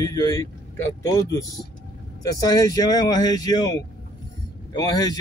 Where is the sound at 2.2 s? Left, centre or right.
Centre.